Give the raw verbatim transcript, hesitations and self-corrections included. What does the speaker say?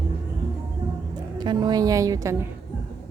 จ้าหน่วยใหญ่อยู่จ้ะเนี่ย